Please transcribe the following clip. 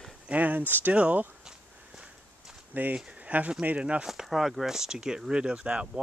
And still, they haven't made enough progress to get rid of that